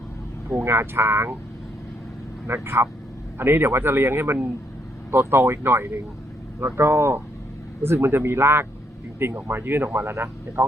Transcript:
พลูงาช้าง นะครับ อันนี้เดี๋ยวว่าจะเลี้ยงให้มันโตๆอีกหน่อยหนึ่งแล้วก็ รู้สึกมันจะมีรากจริงๆออกมายื่นออกมาแล้วนะในกล้อง